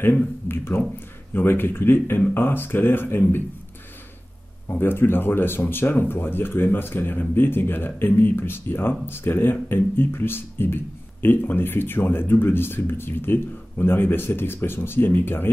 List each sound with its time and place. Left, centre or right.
0.0 s speech: left
4.6 s speech: left